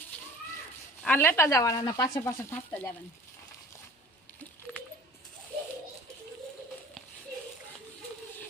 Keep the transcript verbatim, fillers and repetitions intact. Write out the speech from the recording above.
આ લેતા જવાના અને પાછળ પાછળ થાપતા જવાના.